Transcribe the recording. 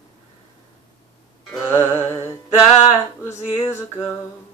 But that was years ago.